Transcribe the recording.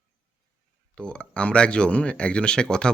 তো আমরা একজনের সঙ্গে কথা।